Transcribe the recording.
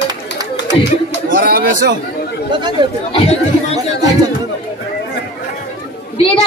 Waraabeessoo. Diida.